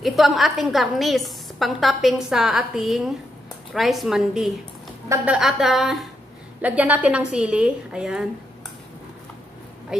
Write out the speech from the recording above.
Ito ang ating garnish, pang topping sa ating rice mandi. Dagdag at lagyan natin ng sili. Ayan.